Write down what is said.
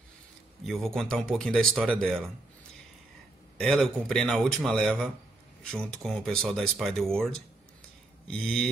E eu vou contar um pouquinho da história dela. Ela eu comprei na última leva, junto com o pessoal da Spiderworld. E